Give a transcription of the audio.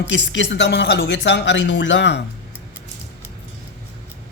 Kiskis na ta, mga kalugit, sang arinola.